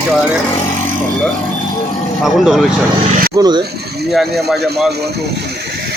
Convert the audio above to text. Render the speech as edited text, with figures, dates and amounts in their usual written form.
रिक्षावाल्याने ठोकलं. मागून ठोकलं रिक्षाला. कोण होते? मी आणि माझ्या मावस तो.